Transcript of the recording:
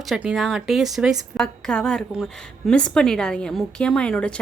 சட்னி தாங்க. Taste wise பக்காவாக இருக்குங்க. மிஸ் பண்ணிடாதீங்க. முக்கியமாக என்னோடய.